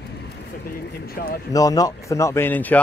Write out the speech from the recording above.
For being in charge? No, not for not being in charge.